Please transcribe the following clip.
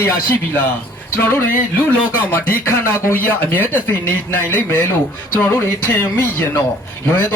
ရာရှိပြီလား။ကျွန်တော်တို့တွေလူလောကမှာဒီခန္ဓာကိုယ်ကြီးကအမြဲတစေနေနိုင်လိမ့်မယ်လို့ကျွန်တော်တို့တွေထင်မိရင်တော့လွဲ။